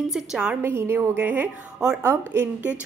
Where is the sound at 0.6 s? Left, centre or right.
Right.